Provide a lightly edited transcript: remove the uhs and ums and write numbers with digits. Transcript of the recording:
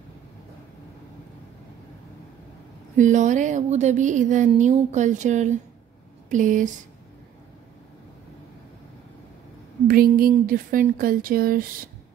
Louvre Abu Dhabi is a new cultural place bringing different cultures.